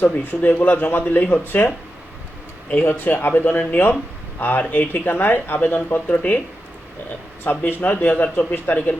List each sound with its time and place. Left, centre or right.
0.0 s speech: left
2.7 s speech: left
6.1 s speech: left
7.4 s speech: left